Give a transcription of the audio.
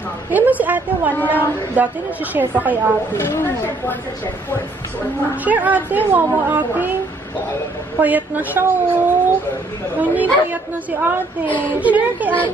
Kaya mo si ate, one lang. Dati nagsishare ka kay ate. Share ate, wawa ate. Payat na siya, oh. Hindi, payat na si ate. Share kay ate.